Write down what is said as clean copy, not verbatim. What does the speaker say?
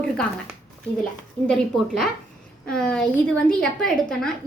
போட்டிருக்காங்க இதில், இந்த ரிப்போர்ட்டில். இது வந்து எப்போ எடுத்தேன்னா